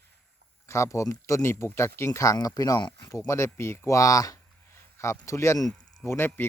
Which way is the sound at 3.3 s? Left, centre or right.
Left.